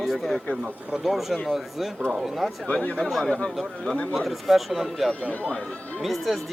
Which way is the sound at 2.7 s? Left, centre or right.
Left.